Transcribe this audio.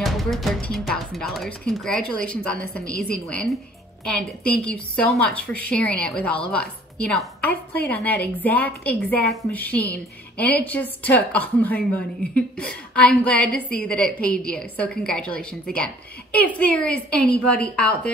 Over $13,000. Congratulations on this amazing win. And thank you so much for sharing it with all of us. You know, I've played on that exact, exact machine and it just took all my money. I'm glad to see that it paid you. So congratulations again. If there is anybody out there